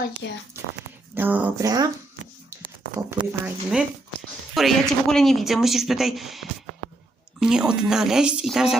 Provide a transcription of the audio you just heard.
Wodzie. Dobra. Popływajmy. Ja cię w ogóle nie widzę. Musisz tutaj mnie odnaleźć i tam.